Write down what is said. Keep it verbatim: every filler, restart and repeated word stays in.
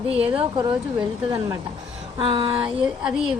ఏదో ఒక రోజు వెళ్తుంది అనమాట. అది.